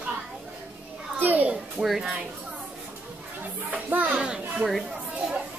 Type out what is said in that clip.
Do. Word. My. Word.